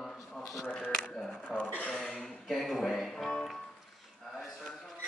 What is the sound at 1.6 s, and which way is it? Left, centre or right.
Speech, left.